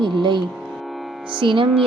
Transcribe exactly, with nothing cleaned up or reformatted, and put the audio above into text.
இல்லை. சினம்.